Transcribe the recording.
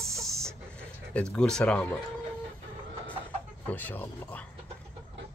تقول سرامة ما شاء الله.